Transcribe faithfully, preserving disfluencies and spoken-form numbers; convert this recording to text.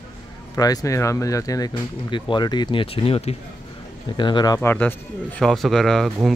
Price में एहराम मिल जाते हैं, लेकिन उनकी क्वालिटी इतनी अच्छी नहीं होती। लेकिन अगर आप आठ दस शॉप्स वगैरह घूम।